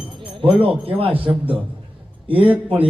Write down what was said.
બોલો કેવા શબ્દ, એક પણ.